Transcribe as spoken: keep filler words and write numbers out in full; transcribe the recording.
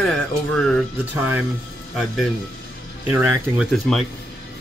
Over the time I've been interacting with this mic,